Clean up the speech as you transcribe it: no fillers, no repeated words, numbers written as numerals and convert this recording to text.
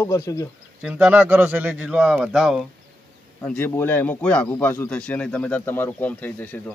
શું કરશું કયો? ચિંતા ના કરો શૈલેષજી, લો આ વધાવો અને જે બોલ્યા એમાં કોઈ આગુ પાછું થશે નહીં. તમે તાર તમારું કોમ થઈ જશે. જો.